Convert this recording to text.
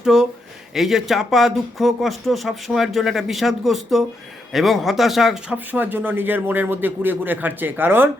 এই যে চাপা দুঃখ কষ্ট সবসময়ের জন্য একটা বিষাদগ্রস্ত এবং হতাশা সবসময়ের জন্য নিজের মনের মধ্যে কুড়ে কুড়ে খাচ্ছে। কারণ